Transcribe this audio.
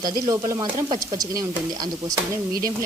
లోపల మాత్రం పచ్చి పచ్చిగానే ఉంటుంది. అందుకోసమని మీడియం.